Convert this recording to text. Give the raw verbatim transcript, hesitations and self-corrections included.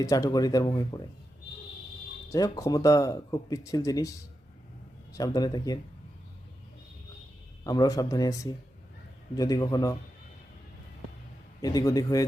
চাটুকারিতার মোহে পড়ে। যাই হোক, ক্ষমতা খুব পিচ্ছিল জিনিস, সাবধানে থাকিয়েন। আমরাও সাবধানে আছি, যদি কখনো এদিক ওদিক হয়ে।